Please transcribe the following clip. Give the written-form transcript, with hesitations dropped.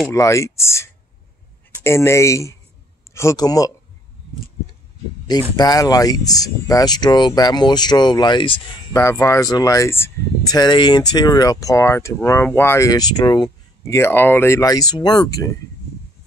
Lights and they hook them up. They buy lights, buy strobe, buy more strobe lights, buy visor lights, tear their interior apart to run wires through, get all their lights working.